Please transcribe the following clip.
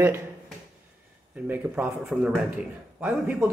It and make a profit from the renting. Why would people